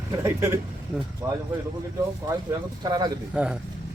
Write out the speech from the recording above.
काय काय खुया करायला लागले. हा.